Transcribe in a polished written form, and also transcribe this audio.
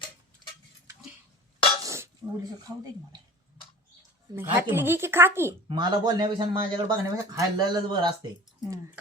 उलीचं खाऊ दे की मला. मग ह्यातली घे की, खा की. मला बोलण्यापेक्षा आणि माझ्याकडे बघण्यापेक्षा खायलाच बरं असते. हम्म.